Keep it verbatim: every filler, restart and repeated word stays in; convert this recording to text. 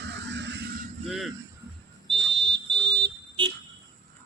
હમ.